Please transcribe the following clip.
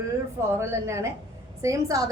Floral തന്നെയാണ്. Same സാധനം.